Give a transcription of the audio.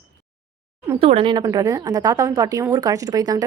முத்து உடனே என்ன பண்ணுறாரு, அந்த தாத்தாவும் பாட்டியும் ஊருக்கு அழைச்சிட்டு போய் தங்கிட்ட.